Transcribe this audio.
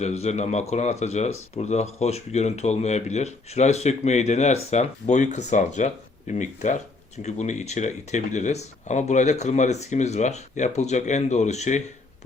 Üzerine makaron atacağız. Burada hoş bir görüntü olmayabilir. Şurayı sökmeyi denersem boyu kısalacak bir miktar. Çünkü bunu içeri itebiliriz. Ama burayı da kırma riskimiz var. Yapılacak en doğru şey.